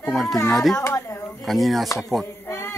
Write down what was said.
Kuma tic ngadi, ka nyini a support.